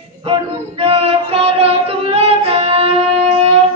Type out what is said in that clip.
অন্য কারো তুলনা।